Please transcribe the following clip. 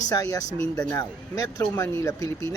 Visayas, Mindanao, Metro Manila, Pilipinas.